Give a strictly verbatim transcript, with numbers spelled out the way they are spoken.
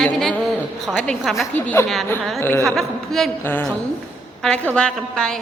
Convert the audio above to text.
พี่นะขอให้เป็นความรักที่ดีงามนะคะ เป็นความรักของเพื่อน เออ ของอะไรก็ว่ากันไป